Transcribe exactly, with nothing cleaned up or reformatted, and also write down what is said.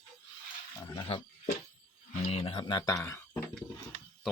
อ่านะครับ นี่นะครับหน้าตา